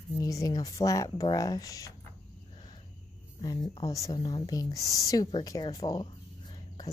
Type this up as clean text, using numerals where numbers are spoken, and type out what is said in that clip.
I'm using a flat brush. I'm also not being super careful because